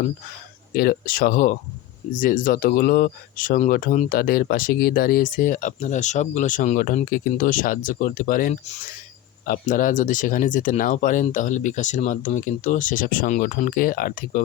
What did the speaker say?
এর সহ যে যতগুলো সংগঠন তাদের পাশে গিয়ে দাঁড়িয়েছে, আপনারা সবগুলো সংগঠনকে কিন্তু সাহায্য করতে পারেন। আপনারা যদি সেখানে যেতে নাও পারেন, তাহলে বিকাশের মাধ্যমে কিন্তু সেসব সংগঠনকে আর্থিকভাবে।